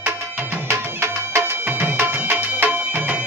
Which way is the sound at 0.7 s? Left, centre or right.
Right.